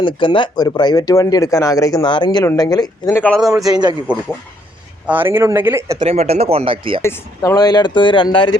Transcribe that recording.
നിൽക്കുന്ന ഒരു പ്രൈവറ്റ് വണ്ടി എടുക്കാൻ ആഗ്രഹിക്കുന്ന ആരെങ്കിലും ഉണ്ടെങ്കിൽ ഇതിന്റെ കളർ നമ്മൾ ചേഞ്ച് ആക്കി കൊടുക്കും. ആരെങ്കിലും ഉണ്ടെങ്കിൽ എത്രയും പെട്ടെന്ന് കോൺടാക്ട് ചെയ്യാം. നമ്മളെ കയ്യിലടുത്തത് 2000.